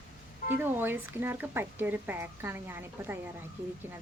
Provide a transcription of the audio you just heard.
ഇത് ഓയിൽ സ്കിന്നുകാർക്ക് പറ്റിയൊരു പാക്കാണ് ഞാനിപ്പോൾ തയ്യാറാക്കിയിരിക്കുന്നത്.